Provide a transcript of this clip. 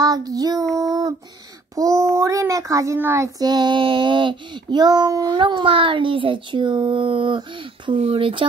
유 보림에 가지날제 영롱말리세추 불청.